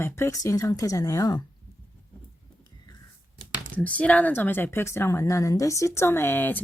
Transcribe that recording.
fx인 상태잖아요. 지금 C라는 점에서 fx랑 만나는데 C점에 지금